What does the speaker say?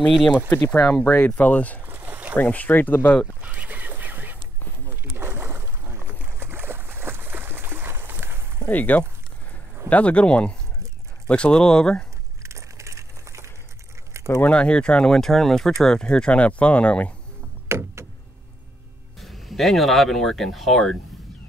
Medium of 50-pound braid, fellas. Bring them straight to the boat. There you go. That's a good one. Looks a little over. But we're not here trying to win tournaments. We're here trying to have fun, aren't we? Daniel and I have been working hard.